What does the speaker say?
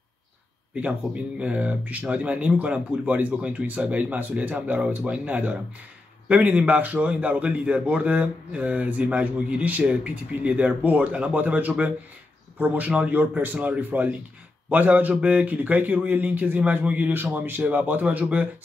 بگم خب این پیشنهادی من نمی‌کنم پول واریز بکنید تو این سایت و هیچ مسئولیتی هم در رابطه با این ندارم. ببینید این بخش رو، این در واقع leaderboard زیر مجموع گیریشه، PTP leaderboard. الان با توجه به promotional your personal referral link، با توجه به کلیک هایی که روی لینک زیر مجموعه گیری شما می‌شه و با توجه به.